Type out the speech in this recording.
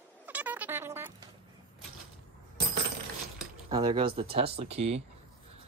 Now there goes the Tesla key.